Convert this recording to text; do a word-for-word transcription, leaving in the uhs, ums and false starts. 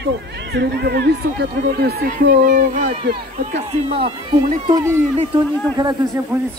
C'est le numéro huit cent quatre-vingt-deux, c'est Konrad Kasema pour Lettonie. Lettonie donc à la deuxième position.